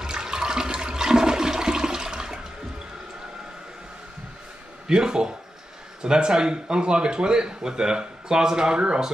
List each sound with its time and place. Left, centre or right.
0.0 s toilet flush: centre
4.8 s speech: centre